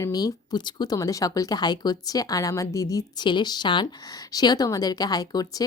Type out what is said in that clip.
মেয়ে পুচকু তোমাদের সকলকে হাই করছে, আর আমার দিদির ছেলে শান, সেও তোমাদেরকে হাই করছে।